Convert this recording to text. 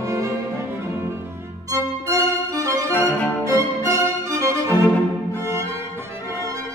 (no speech)